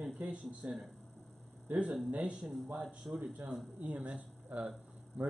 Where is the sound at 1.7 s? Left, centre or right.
Right.